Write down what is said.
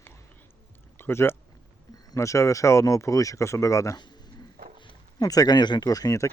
Короче, почав я ще одного поручика собирати. Ну, це, звісно, трошки не.